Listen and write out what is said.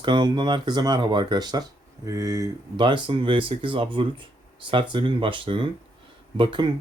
Kanalından herkese merhaba arkadaşlar. Dyson V8 Absolute sert zemin başlığının bakım